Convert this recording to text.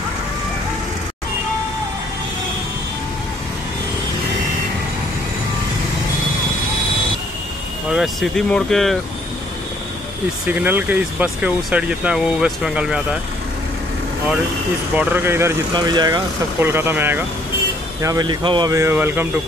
और सीधी मोड़ के इस सिग्नल के इस बस के उस साइड जितना है वो वेस्ट बंगाल में आता है, और इस बॉर्डर के इधर जितना भी जाएगा सब कोलकाता में आएगा। यहाँ पे लिखा हुआ भी है welcome to.